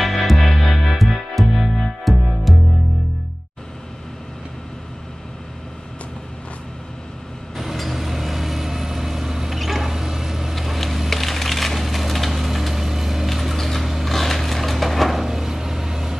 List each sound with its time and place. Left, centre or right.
0.0 s music: centre
7.5 s vehicle: centre
10.5 s wood: centre
13.3 s a sound: centre
15.2 s vehicle: centre